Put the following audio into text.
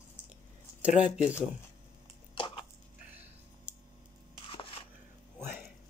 Трапезу. Ой.